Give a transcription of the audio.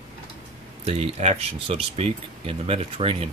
The action, so to speak, in the Mediterranean.